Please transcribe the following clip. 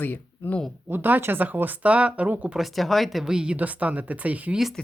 Ну, удача за хвоста, руку простягайте, ви її достанете, цей хвіст.